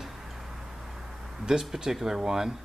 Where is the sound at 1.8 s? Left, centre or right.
Centre.